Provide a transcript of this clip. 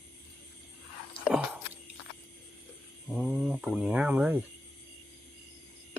ตัวนี้งามเลย